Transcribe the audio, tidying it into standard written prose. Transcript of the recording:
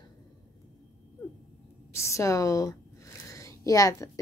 So, yeah,